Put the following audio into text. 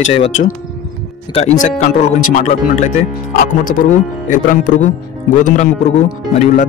చేయవచ్చు. ఇక insect control గురించి మాట్లాడుకున్నట్లయితే ఆకుముడత పురుగు, ఎరుపు రంగు పురుగు, గోధుమ రంగు పురుగు మరియు.